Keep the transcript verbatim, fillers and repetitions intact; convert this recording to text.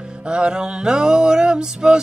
I don't know what I'm supposed